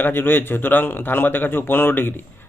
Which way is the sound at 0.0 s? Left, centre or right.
Left.